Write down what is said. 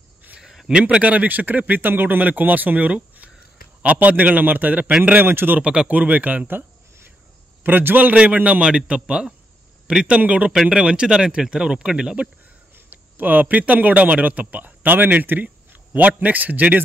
ನಿಮ್ಮ ಪ್ರಕಾರ ವೀಕ್ಷಕರೇ, ಪ್ರೀತಮ್ ಗೌಡ್ರ ಮೇಲೆ ಕುಮಾರಸ್ವಾಮಿ ಅವರು ಆಪಾದನೆಗಳನ್ನ ಮಾಡ್ತಾ ಇದ್ದಾರೆ, ಪೆನ್ಡ್ರೈವ್ ಹಂಚಿದವ್ರ ಪಕ್ಕ ಕೂರ್ಬೇಕಾ ಅಂತ. ಪ್ರಜ್ವಲ್ ರೇವಣ್ಣ ಮಾಡಿದ ತಪ್ಪ, ಪ್ರೀತಮ್ ಗೌಡರು ಪೆನ್ಡ್ರೈವ್ ಹಂಚಿದ್ದಾರೆ ಅಂತ ಹೇಳ್ತಾರೆ, ಅವ್ರು ಒಪ್ಕೊಂಡಿಲ್ಲ. ಬಟ್ ಪ್ರೀತಮ್ ಗೌಡ ಮಾಡಿರೋ ತಪ್ಪ, ತಾವೇನು ಹೇಳ್ತೀರಿ? What next JDS?